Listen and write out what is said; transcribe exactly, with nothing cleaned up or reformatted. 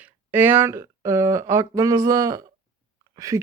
Eğer e, aklınıza fikir